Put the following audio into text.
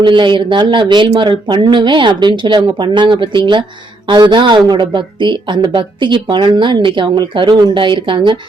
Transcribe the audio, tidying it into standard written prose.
சூழ்நிலை இருந்தாலும் நான் வேல்மாறல் பண்ணுவேன் அப்படின்னு சொல்லி அவங்க பண்ணாங்க பார்த்தீங்களா? அதுதான் அவங்களோட பக்தி. அந்த பக்திக்கு பலன் தான் இன்னைக்கு அவங்களுக்கு கரு உண்டாயிருக்காங்க.